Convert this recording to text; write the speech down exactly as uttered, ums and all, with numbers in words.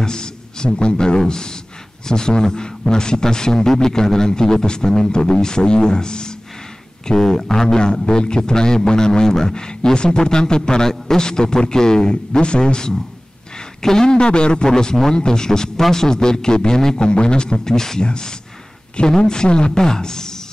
cincuenta y dos. Esa es una, una citación bíblica del Antiguo Testamento de Isaías, que habla del que trae buena nueva. Y es importante para esto porque dice eso. Qué lindo ver por los montes los pasos del que viene con buenas noticias, que anuncia la paz.